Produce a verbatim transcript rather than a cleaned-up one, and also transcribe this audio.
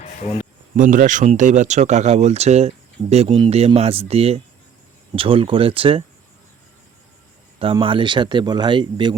বন্ধুরা শুনতেই পাচ্ছ, কাকা বলছে বেগুন দিয়ে মাছ দিয়ে ঝোল করেছে। তা মালয়েশিয়াতে বলা হয় বেগুন।